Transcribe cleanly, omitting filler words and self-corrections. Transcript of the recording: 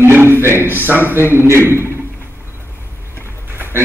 New thing, something new. And